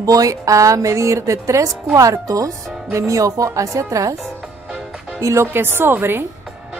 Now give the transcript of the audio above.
Voy a medir de 3/4 de mi ojo hacia atrás y lo que sobre.